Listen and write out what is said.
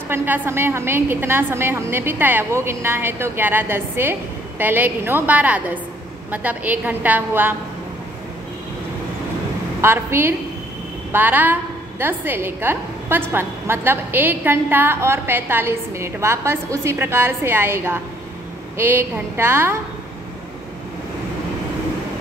55 का समय हमें कितना समय हमने बिताया वो गिनना है, तो 11:10 से पहले गिनो 12:10, मतलब 1 घंटा हुआ। और फिर 12:10 से लेकर 55, मतलब 1 घंटा और 45 मिनट वापस उसी प्रकार से आएगा, 1 घंटा।